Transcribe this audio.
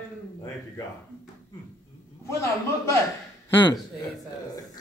Thank you, God. When I look back, Jesus.